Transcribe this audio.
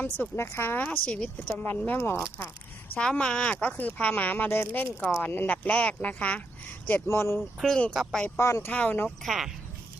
ความสุขนะคะ ชีวิตประจำวันแม่หมอค่ะ เช้ามาก็คือพาหมามาเดินเล่นก่อนอันดับแรกนะคะ7:30ก็ไปป้อนข้าวนกค่ะ